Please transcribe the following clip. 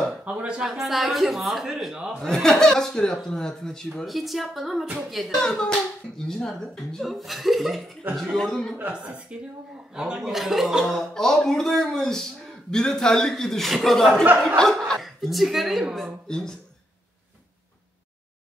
Hamur açarken Sakin. gördüm. Aferin, aferin. Kaç kere yaptın hayatında çiğ börek? Hiç yapmadım ama çok yedim. İnci nerede? İnci. İnci gördün mü? Ses geliyor mu? Nereden Allah geliyor? Allah. Aa, buradaymış. Bir de terlik giydi şu kadar. Çıkarayım mı? İnci.